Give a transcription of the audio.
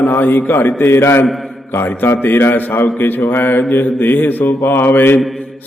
ਨਾਹੀ ਘਰਿ ਤੇਰੈ। ਘਰਿ ਤਾ ਤੇਰੈ ਸਭ ਕਿਛ ਹੈ, ਜਿਸ ਦੇਹਿ ਸੋ ਪਾਵੇ।